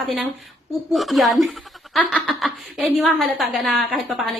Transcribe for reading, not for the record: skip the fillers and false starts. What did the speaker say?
Ng pupo yan. Kaya hindi mahalata na kahit papaano.